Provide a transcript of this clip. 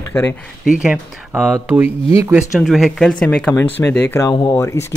करें, ठीक है। तो ये क्वेश्चन जो है कल से मैं कमेंट्स में देख रहा हूँ और इसकी।